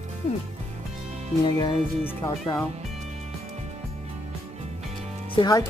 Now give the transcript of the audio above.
Yeah, guys, this is Cow Cow. Say hi,